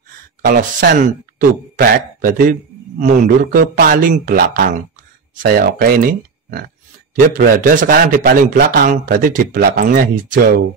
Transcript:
Kalau send to back berarti mundur ke paling belakang. Saya oke ini. Nah, dia berada sekarang di paling belakang, berarti di belakangnya hijau.